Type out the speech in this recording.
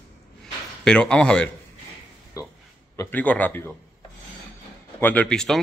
Pero vamos a ver. Lo explico rápido. Cuando el pistón